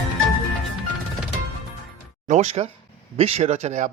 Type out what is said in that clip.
নমস্কার, বিশ্বের রচনায়।